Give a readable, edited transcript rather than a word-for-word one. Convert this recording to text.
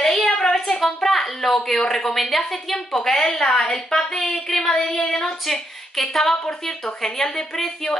Queréis aprovechar y comprar lo que os recomendé hace tiempo, que es el pack de crema de día y de noche, que estaba, por cierto, genial de precio.